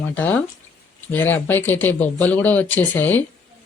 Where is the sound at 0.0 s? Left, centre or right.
Centre.